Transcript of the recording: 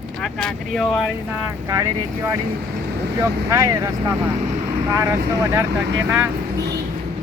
આ કાંકરીઓવાળીના કાળી રેતીવાળી ઉપયોગ થાય રસ્તામાં તો આ રસ્તો વધારે ટકે ના.